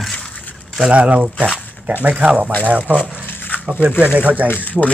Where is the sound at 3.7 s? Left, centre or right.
Right.